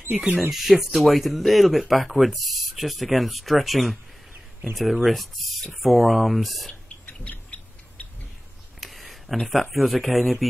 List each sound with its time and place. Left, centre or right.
0.5 s speech: centre
6.7 s a sound: left
8.8 s speech: centre